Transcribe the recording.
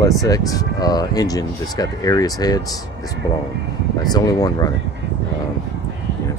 LSX engine that's got the Arias heads is blown. It's the only one running. You know,